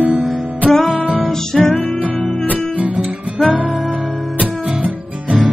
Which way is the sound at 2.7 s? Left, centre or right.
Right.